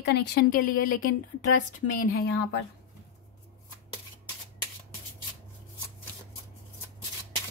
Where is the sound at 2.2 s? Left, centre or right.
Left.